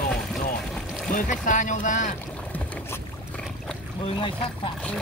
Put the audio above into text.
Rồi, bơi cách xa nhau ra. Bơi ngay sát sạc.